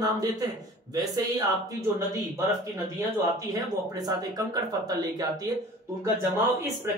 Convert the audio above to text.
नाम देते हैं, वैसे ही आपकी जो नदी, बर्फ की नदियां जो आती है वो अपने साथ एक कंकड़ पत्थर लेके आती है, तो उनका जमाव इस प्रकार।